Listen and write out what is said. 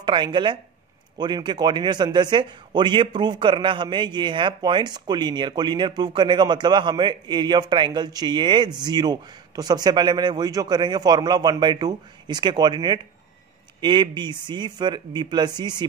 Triangle है और इनके कोऑर्डिनेट्स अंदर से, और ये प्रूव करना हमें ये है points collinear. Collinear prove करने का मतलब है हमें area of triangle चाहिए 0। तो सबसे पहले मैंने वही जो करेंगे फॉर्मूला 1/2, इसके coordinate A B C, फिर B plus C, C।